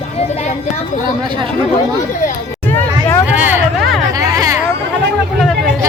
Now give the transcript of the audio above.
আর আমরা শাশুড়ি বৌমা। হ্যাঁ। ভালো করে বলে দেবে।